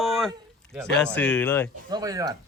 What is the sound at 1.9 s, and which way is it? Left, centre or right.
Speech, centre.